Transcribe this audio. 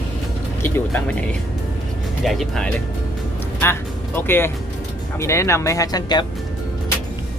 คิดอยู่ตั้งไว้ไหน ใหญ่ชิบหายเลย อ่ะ โอเค มีอะไรแนะนำไหมฮะช่างแก๊ป?